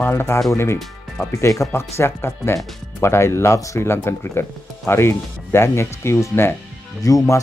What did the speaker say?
පාලනකාරයෝ නෙමෙයි. අපිට එක පක්ෂයක්වත් නෑ. But I love Sri Lankan cricket. Harin, දැන් excuse නෑ. You must.